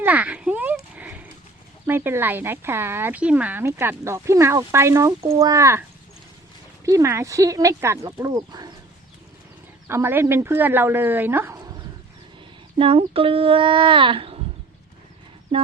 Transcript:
ล่ะ ไม่เป็นไรนะคะ พี่หมาไม่กัดดอก พี่หมาออกไปน้องกลัว พี่หมาชิไม่กัดหรอกลูก เอามาเล่นเป็นเพื่อนเราเลยเนาะ น้องเกลือ